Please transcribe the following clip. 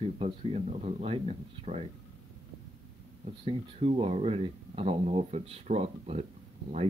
See if I see another lightning strike. I've seen two already. I don't know if it struck, but lightning.